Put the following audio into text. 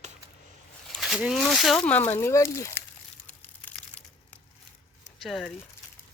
રીંગણું છે હો મામાની વાડીએ. ચારી.